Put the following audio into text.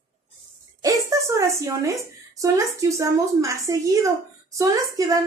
Estas oraciones son las que usamos más seguido, son las que dan